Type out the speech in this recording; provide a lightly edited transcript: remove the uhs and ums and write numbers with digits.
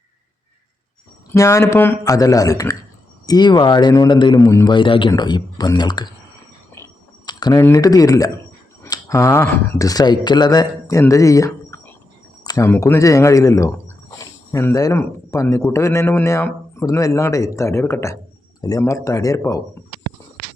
ഞാനിപ്പം അതല്ല ആലോചിക്കണത്, ഈ വാഴേനോണ്ട് എന്തെങ്കിലും മുൻവൈരാഗ്യം ഉണ്ടോ ഈ പന്നികൾക്ക്? കാരണം എണ്ണിട്ട് തീരില്ല. ആ ഇത് സഹിക്കല്ലാതെ എന്താ ചെയ്യുക, നമുക്കൊന്നും ചെയ്യാൻ കഴിയില്ലല്ലോ. എന്തായാലും പന്നിക്കൂട്ട വരുന്നതിന് മുന്നേ ഞാൻ ഇവിടുന്ന് എല്ലാം കൂടെ തടി എടുക്കട്ടെ, അല്ലെങ്കിൽ നമ്മളെ തടി അരപ്പാവും.